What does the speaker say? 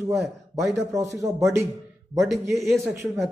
हुआ है by the process of budding. Budding ये एसेक्सुअल।